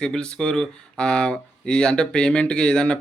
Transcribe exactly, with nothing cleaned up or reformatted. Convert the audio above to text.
CIBIL score ఈ అంటే పేమెంట్కి ఏదన్నా.